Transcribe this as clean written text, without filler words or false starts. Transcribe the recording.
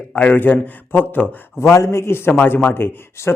આયોજન ફક્ત વાલ્મીકી સમાજ માટે.